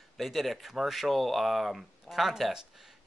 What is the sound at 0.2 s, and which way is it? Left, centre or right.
Speech, centre.